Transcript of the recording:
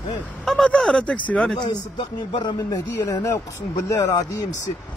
اما ظاهره تاكسي يعني. والله صدقني برا من مهديه لهنا، اقسم بالله العظيم.